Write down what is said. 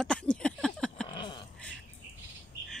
Mata niya.